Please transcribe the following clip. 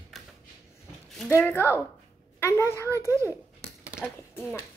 There we go. And that's how I did it. Okay, now.